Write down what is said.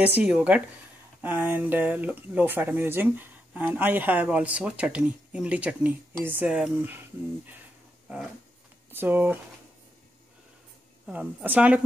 Desi yogurt and low fat I'm using, and I have also chutney, imli chutney is Assalamu alaikum.